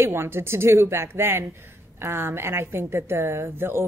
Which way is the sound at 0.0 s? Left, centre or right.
Right.